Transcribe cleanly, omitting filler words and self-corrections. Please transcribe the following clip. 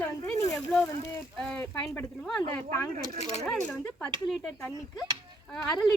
வந்து நீங்கள் எவ்வளோ வந்து பயன்படுத்தணுமோ அந்த டேங்க் எடுத்துக்கோங்க. அதில் வந்து 10 லிட்டர் தண்ணிக்கு அரை.